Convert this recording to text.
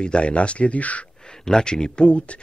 Da je naslijediš, načini put.